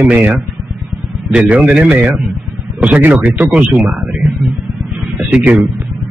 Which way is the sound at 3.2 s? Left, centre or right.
Right.